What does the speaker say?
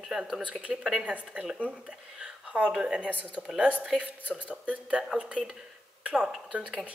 Om du ska klippa din häst eller inte. Har du en häst som står på lösdrift, som står ute alltid, klart att du inte kan